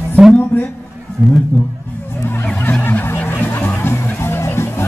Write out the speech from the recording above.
Su nombre, Roberto.